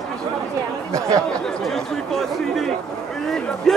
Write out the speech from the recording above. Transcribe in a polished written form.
2, 3, 5 CD.